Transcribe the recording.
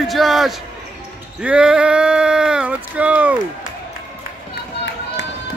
Josh. Yeah, let's go.